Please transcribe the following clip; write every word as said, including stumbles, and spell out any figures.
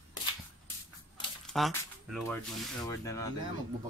Ha? Reward mo, reward na natin. Hindi na, magbabag.